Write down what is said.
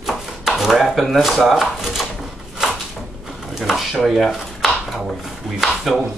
Wrapping this up. I'm going to show you how we filled